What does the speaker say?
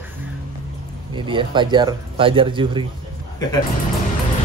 Ini dia Fajar Juhri.